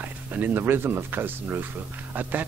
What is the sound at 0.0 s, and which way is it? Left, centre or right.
Speech, right.